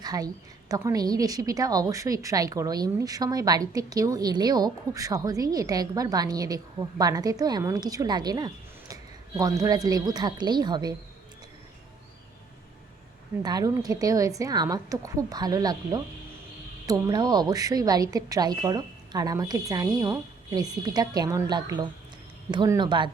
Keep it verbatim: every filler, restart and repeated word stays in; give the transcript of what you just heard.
খাই, তখন এই রেসিপিটা অবশ্যই ট্রাই করো। এমনি সময় বাড়িতে কেউ এলেও খুব সহজেই এটা একবার বানিয়ে দেখো। বানাতে তো এমন কিছু লাগে না, গন্ধরাজ লেবু থাকলেই হবে। দারুণ খেতে হয়েছে, আমার তো খুব ভালো লাগলো। তোমরাও অবশ্যই বাড়িতে ট্রাই করো আর আমাকে জানিও রেসিপিটা কেমন লাগলো। ধন্যবাদ।